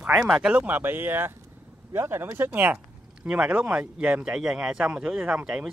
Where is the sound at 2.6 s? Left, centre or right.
Centre.